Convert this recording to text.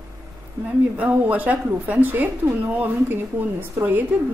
تمام، يبقى هو شكله fan shaped، وان هو ممكن يكون striated.